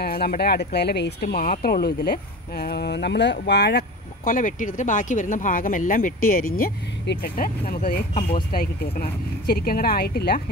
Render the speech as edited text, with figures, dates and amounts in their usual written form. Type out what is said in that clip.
നമ്മുടെ അടുക്കളയിലെ വേസ്റ്റ് മാത്രമേ ഉള്ളൂ ഇതിൽ. നമ്മൾ വാഴ കൊല വെട്ടിയെടുത്തിട്ട് ബാക്കി വരുന്ന ഭാഗമെല്ലാം വെട്ടി അരിഞ്ഞ് ഇട്ടിട്ട് നമുക്കത് കമ്പോസ്റ്റായി കിട്ടിയേക്കണം. ശരിക്കും അങ്ങോട്ട് ആയിട്ടില്ല.